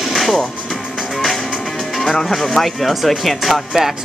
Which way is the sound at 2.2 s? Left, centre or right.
Centre.